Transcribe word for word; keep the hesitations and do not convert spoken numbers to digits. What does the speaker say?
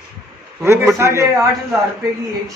With material. साढ़े आठ हजार रुपए की एक।